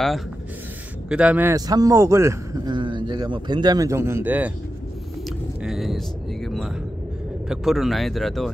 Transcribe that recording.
그 다음에 삽목을 제가 뭐 벤자민 종류인데 이게 뭐 100%는 아니더라도.